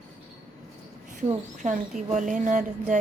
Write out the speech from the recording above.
সুখ শান্তি বলেন আর যাই।